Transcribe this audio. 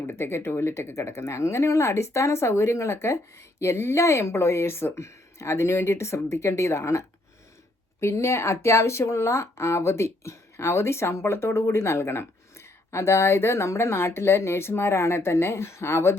ഇവിടുത്തേക്ക് ടോയ്ലറ്റൊക്കെ കിടക്കുന്നത്. അങ്ങനെയുള്ള അടിസ്ഥാന സൗകര്യങ്ങളൊക്കെ എല്ലാ എംപ്ലോയേഴ്സും അതിനു വേണ്ടിയിട്ട് ശ്രദ്ധിക്കേണ്ടതാണ്. പിന്നെ അത്യാവശ്യമുള്ള അവധി ശമ്പളത്തോടു കൂടി നൽകണം. അതായത് നമ്മുടെ നാട്ടിലെ നേഴ്സുമാരാണെങ്കിൽ തന്നെ അവധി.